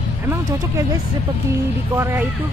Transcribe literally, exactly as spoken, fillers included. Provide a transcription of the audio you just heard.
Emang cocok ya guys seperti di Korea itu.